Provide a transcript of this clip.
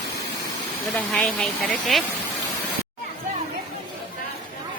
બધા હાય હાય કરે છે.